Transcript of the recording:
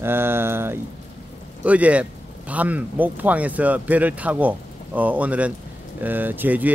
어제 밤 목포항에서 배를 타고 오늘은 제주에.